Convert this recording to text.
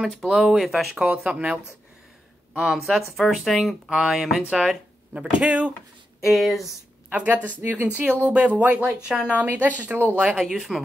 Comments below if I should call it something else. So that's the first thing. I am inside. Number two is I've got this, you can see a little bit of a white light shining on me. That's just a little light I use from a